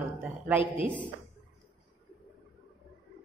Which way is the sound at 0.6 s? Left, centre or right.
Left.